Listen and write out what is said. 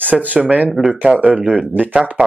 Cette semaine, les cartes